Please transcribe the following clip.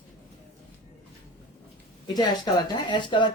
এটা অ্যাশ কালারটা, ash colour.